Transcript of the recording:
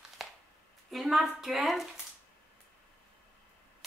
Il marchio è